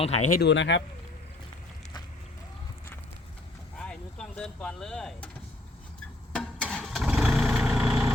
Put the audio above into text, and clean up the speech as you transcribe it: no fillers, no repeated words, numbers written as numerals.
องไถให้ดูนะครับ ไปมือกล้องเดินก่อนเลย